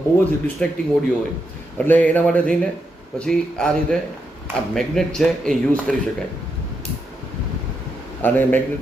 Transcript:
બહુ જ distracting audio હોય, એટલે એના માટે થઈને પછી આ રીતે આ મેગ્નેટ છે એ યુઝ કરી શકાય. અને મેગ્નેટ.